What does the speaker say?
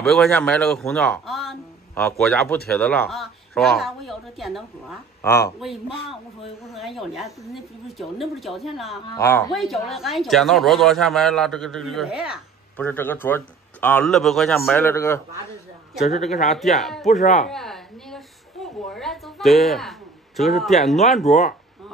100块钱买了个空调。啊。啊，国家补贴的了，是吧？我要这电脑桌。啊。我一忙，我说俺要脸，不是恁不是交，恁不是交钱了？啊。我也交了，俺也交。电脑桌多少钱买了？这个。不是这个桌啊，200块钱买了这个，这是这个啥电？不是。那个火锅啊，做饭。对，这个是电暖桌。